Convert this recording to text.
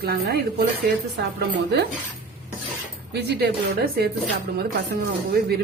இது போல சேர்த்து சாப்பிடும் போது, வெஜிடபிளோட சேர்த்து சாப்பிடும்போது பசங்க ரொம்பவே விரும்பி.